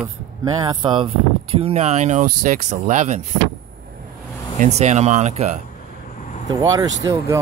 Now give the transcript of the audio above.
Math of 2906 11th in Santa Monica. The water's still going.